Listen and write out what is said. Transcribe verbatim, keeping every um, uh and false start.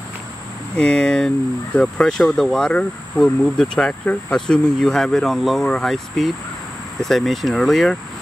And the pressure of the water will move the tractor, assuming you have it on low or high speed, as I mentioned earlier.